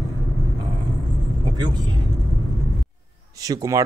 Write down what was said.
उपयोगी है। शिव कुमार।